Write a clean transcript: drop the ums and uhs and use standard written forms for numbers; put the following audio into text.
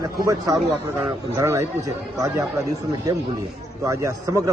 અને ખૂબ જ સારું આપણે બંધારણ આપ્યું છે. તો આજે આપણા દિવસોને કેમ ભૂલીએ? તો આજે આ સમગ્ર